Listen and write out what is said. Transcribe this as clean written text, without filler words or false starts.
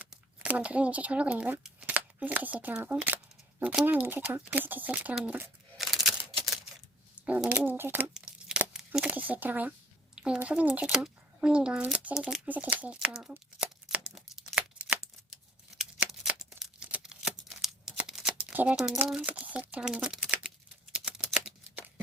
이건 두두님 최초 홀로그램이고요. 한 세트씩 들어가고, 그리고 꽁냥님 출처 한 세트씩 들어갑니다. 그리고 맨지님 출처 한 세트씩 들어가요. 그리고 소비님 출처, 호님도 한 시리즈 한 세트씩 들어가고, 개별 도안도 한 세트씩 들어갑니다.